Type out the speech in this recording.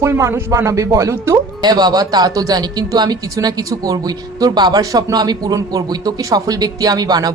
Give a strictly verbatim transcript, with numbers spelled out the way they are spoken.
মানুষ বানাবে বলো তো? হ্যাঁ বাবা, তা তো জানি, কিন্তু আমি কিছু না কিছু করবই। তোর বাবার স্বপ্ন আমি পূরণ করবই, তোকে সফল ব্যক্তি আমি বানাবো।